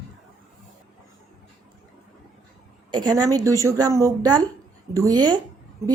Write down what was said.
এখানে আমি 200 গ্রাম মুগ ডাল ধুয়ে।